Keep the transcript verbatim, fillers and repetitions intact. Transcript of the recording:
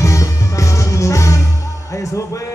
Tan, tan. Ahí estuvo pues.